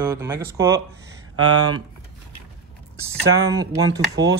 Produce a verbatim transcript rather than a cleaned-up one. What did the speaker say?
The Megasquirt. Um, Sam one two four.